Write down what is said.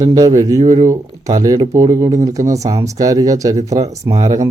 വലിയൊരു തലയെടുപ്പോട് കൂടി നിൽക്കുന്ന സാംസ്കാരിക ചരിത്ര സ്മാരകം.